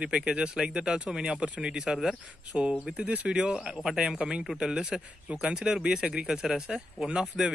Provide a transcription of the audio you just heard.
Packages, like that also many opportunities are there. So with this video, what I am coming to tell is, you consider BSc Agriculture as one of the